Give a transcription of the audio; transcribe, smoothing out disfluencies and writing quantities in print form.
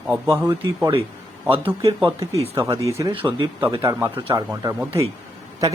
অব্যাহতির পরে অধ্যক্ষের পদ থেকে ইস্তফা দিয়েছিলেন সন্দীপ। তবে তার মাত্র 4 ঘন্টার মধ্যেই তাকে